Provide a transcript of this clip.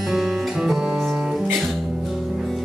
(no speech)